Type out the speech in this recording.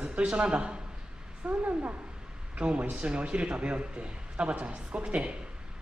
ずっと一緒なんだ。そうなんだ。今日も一緒にお昼食べようって双葉ちゃんしつこくて。